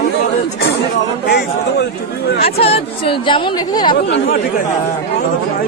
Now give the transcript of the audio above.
আচ্ছা, যেমন রেখেছে রাখুন না।